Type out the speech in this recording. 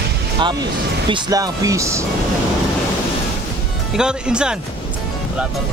Ah, peace lang, peace. Ikaw, insan? Wala tol.